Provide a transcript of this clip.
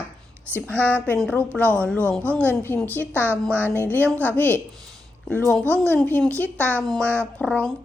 15เป็นรูปหล่อหลวงพ่อเงินพิมพ์ขี้ตามมาในเลี่ยมค่ะพี่ หลวงพ่อเงินพิมพ์ขี้ตามมาพร้อม